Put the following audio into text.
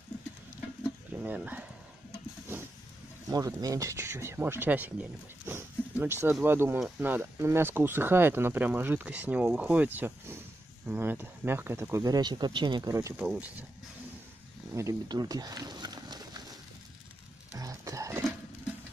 Примерно. Может, меньше чуть-чуть, может, часик где-нибудь. Ну, часа два, думаю, надо. Но мяско усыхает, оно прямо жидкость с него выходит, все. Ну, это мягкое такое горячее копчение, короче, получится. Ребятульки. Вот так.